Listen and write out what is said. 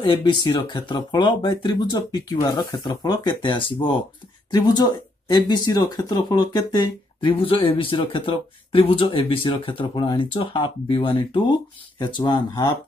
ABC ର କ୍ଷେତ୍ରଫଳ Bai ତ୍ରିଭୁଜ PQR ର କ୍ଷେତ୍ରଫଳ କେତେ ଆସିବ? ତ୍ରିଭୁଜ ABC ର କ୍ଷେତ୍ରଫଳ କେତେ? ତ୍ରିଭୁଜ ABC ର କ୍ଷେତ୍ରଫଳ ଆଣିଛ half B1 into H1, half।